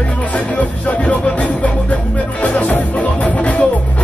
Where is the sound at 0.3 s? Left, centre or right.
Left.